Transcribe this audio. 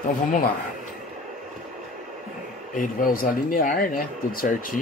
Então vamos lá. Ele vai usar linear, né? Tudo certinho.